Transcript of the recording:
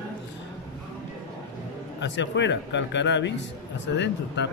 Hacia afuera, calcarabis, hacia adentro,